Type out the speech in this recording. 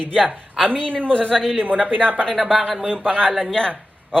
Media. Aminin mo sa sarili mo na pinapakinabangan mo yung pangalan niya.